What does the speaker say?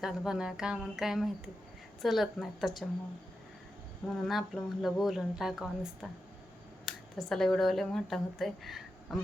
काल बनाय का म्हण काय माहिती, चलत नाही त्याच्यामुळं. म्हणून आपलं म्हणलं बोलून टाकावं नुसता. तर चला, व्हिडिओ लय मोठा होतोय.